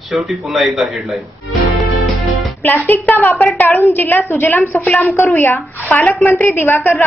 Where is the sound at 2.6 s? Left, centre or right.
Left.